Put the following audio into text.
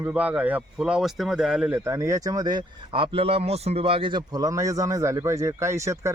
बागा ह्या फुलावस्थेमध्ये आलेल्या आहेत आणि याच्यामध्ये आपल्याला मोसंबी बागेच्या फुलांना इजा नाही झाली पाहिजे. काही शेतकरी.